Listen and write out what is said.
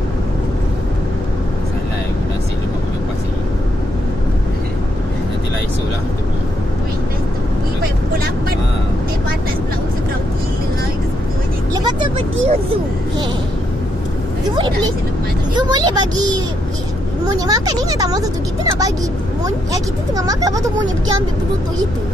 Salah aku nasi lemak punya pasir. Nantilah esok lah kita pergi. Weh, best tu. Pergi baik pukul 8. Teh panas pula, sedap gila lah. Kita suka macam tu. Lepas tu pergi zoo. Zoo boleh beli. Zoo boleh bagi monyet makan. Ingat tak masa tu kita nak bagi monyet, ya, kita tengah makan, lepas tu monyet pergi ambil penutup kita.